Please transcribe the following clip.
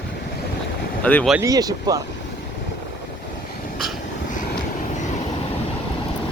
അത് വലിയ ഷിപ്പാണ്.